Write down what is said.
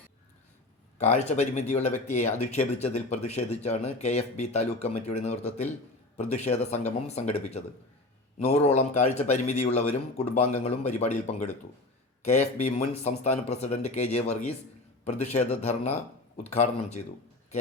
കാഴ്ച പരിമിതിയുള്ള വ്യക്തിയെ അധിക്ഷേപിച്ചതിൽ പ്രതിഷേധിച്ചാണ് കെഎഫ്ബി താലൂക്ക് കമ്മിറ്റിയുടെ നേതൃത്വത്തിൽ പ്രതിഷേധ സംഗമം സംഘടിപ്പിച്ചത്. 100-ഓളം കാഴ്ച പരിമിതിയുള്ളവരും കുടുംബാംഗങ്ങളും പരിപാടിയിൽ പങ്കെടുത്തു. കെഎഫ്ബി മുൻ സംസ്ഥാന പ്രസിഡന്റ് കെ.ജെ. വർഗീസ് പ്രതിഷേധ ധർണ ഉദ്ഘാടനം ചെയ്തു.